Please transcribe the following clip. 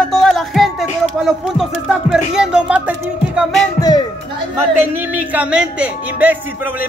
Toda la gente, pero para los puntos estás perdiendo matemáticamente. Matenímicamente, imbécil, problemático.